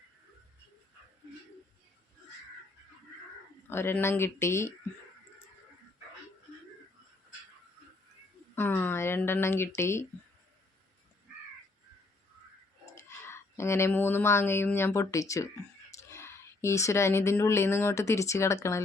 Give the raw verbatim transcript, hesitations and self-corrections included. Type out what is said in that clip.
ഒരെണ്ണം കിട്ടി. ആ രണ്ടെണ്ണം കിട്ടി. അങ്ങനെ മൂന്ന് മാങ്ങയും ഞാൻ പൊട്ടിച്ചു. ഈശ്വരാ, ഇനി ഇതിന്റെ ഉള്ളിൽ നിന്ന് ഇങ്ങോട്ട് തിരിച്ച് കിടക്കണല്ലോ.